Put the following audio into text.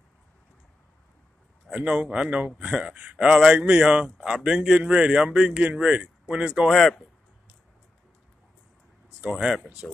I know, I know. Y'all like me, huh? I've been getting ready. I've been getting ready. When it's going to happen? It's going to happen, so.